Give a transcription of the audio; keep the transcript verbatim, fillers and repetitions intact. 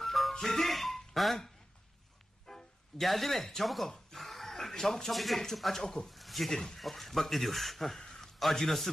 Çetin! Ha? Geldi mi? Çabuk ol. Çabuk çabuk çabuk çabuk aç oku. Çetin bak ne diyor. Acınası.